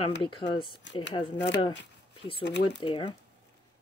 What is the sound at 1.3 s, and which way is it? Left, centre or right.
Speech, left.